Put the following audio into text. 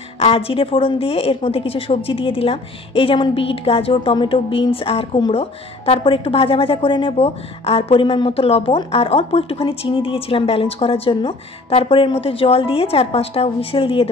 আর জিরে ফোড়ন দিয়ে এর মধ্যে কিছু সবজি দিয়ে দিলাম, এই যেমন বিট, গাজর, টমেটো, বিনস আর কুমড়ো। তারপর একটু ভাজা ভাজা করে নেব, আর পরিমাণ মতো লবণ আর অল্প একটুখানি চিনি দিয়েছিলাম ব্যালেন্স করার জন্য। তারপর এর মধ্যে জল দিয়ে 4-5টা হুইসেল দিয়ে।